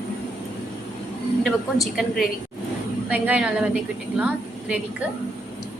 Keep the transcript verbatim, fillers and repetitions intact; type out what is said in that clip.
இந்த பக்கம் chicken gravy. வெங்காயம் நல்லா வதக்கி விட்டுக்கலாம் கிரேவிக்கு.